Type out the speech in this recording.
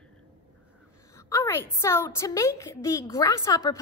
All right, so to make the grasshopper